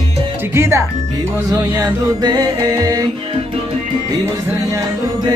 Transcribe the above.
Chiquita, vivo soñándote, vivo extrañándote.